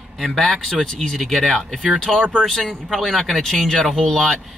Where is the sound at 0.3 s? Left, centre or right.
Centre.